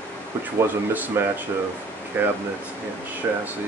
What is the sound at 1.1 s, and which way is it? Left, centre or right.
Speech, right.